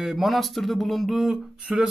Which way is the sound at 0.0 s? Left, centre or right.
Centre.